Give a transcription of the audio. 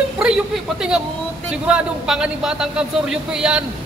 Siyempre, yupi, pati nga, siguradong pangan ni Batang CamSur, yupi yan.